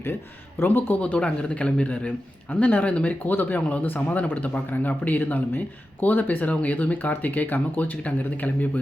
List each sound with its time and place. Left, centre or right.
0.6 s speech: left
1.0 s speech: centre